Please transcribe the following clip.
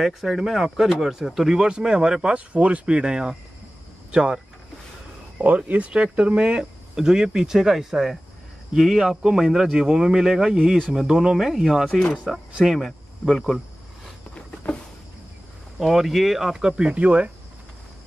Back side में आपका reverse है। तो रिवर्स में हमारे पास 4 स्पीड है यहाँ, 4। और इस ट्रैक्टर में जो ये पीछे का हिस्सा है यही आपको महिंद्रा जीवो में मिलेगा, यही इसमें, दोनों में यहाँ से ये हिस्सा सेम है बिल्कुल। और ये आपका पीटीओ है।